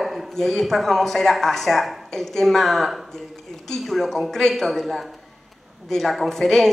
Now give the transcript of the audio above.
Y ahí después vamos a ir hacia el tema del título concreto de la conferencia.